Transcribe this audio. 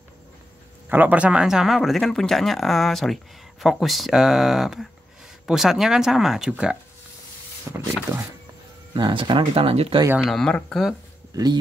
Kalau persamaan sama berarti kan puncaknya, fokus, pusatnya kan sama juga. Seperti itu. Nah, sekarang kita lanjut ke yang nomor ke-5.